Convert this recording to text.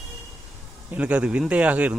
எனக்கு அது விந்தையாக இருந்தது.